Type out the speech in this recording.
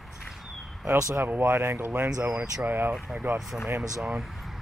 I also have a wide angle lens I want to try out. I got from Amazon.